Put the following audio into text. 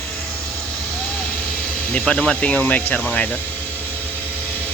Hindi pa dumating yung mixer, mga idol.